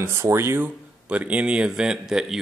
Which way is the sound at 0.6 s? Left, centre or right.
Centre.